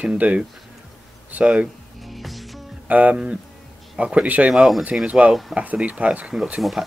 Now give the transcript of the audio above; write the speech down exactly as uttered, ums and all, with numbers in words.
Can do. So um, I'll quickly show you my ultimate team as well after these packs. I've got two more packs.